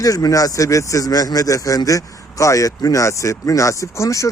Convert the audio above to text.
Münasebetsiz Mehmet Efendi gayet münasip münasip konuşur.